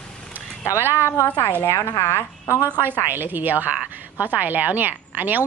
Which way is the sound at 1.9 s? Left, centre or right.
Left.